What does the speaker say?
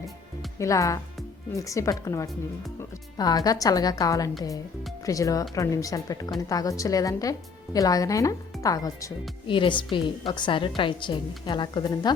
ఇలా మిక్సీ పట్టుకున్న వాటిని బాగా చల్లగా కావాలంటే ఫ్రిడ్జ్లో 2 నిమిషాలు పెట్టుకొని తాగొచ్చు, లేదంటే ఇలాగనైనా తాగొచ్చు. ఈ రెసిపీ ఒకసారి ట్రై చేయండి, ఎలా కుదిరిందో.